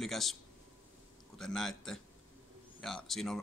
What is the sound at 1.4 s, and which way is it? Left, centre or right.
Speech, centre.